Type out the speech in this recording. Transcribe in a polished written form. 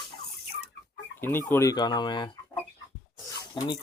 கின்னி கோழி காணாம. கின்னி.